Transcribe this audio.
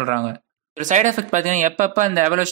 சொல்கிறாங்க. ஒரு side effect பார்த்தீங்கன்னா எப்பப்போ அந்த எவல்யூஷன்.